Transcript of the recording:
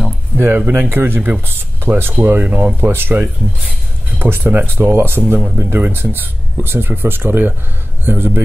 Yeah, we've been encouraging people to play square, you know, and play straight and push the next hole. That's something we've been doing since we first got here. It was a big